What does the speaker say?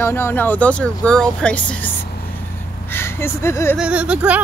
No, no, no. Those are rural prices. Is the ground.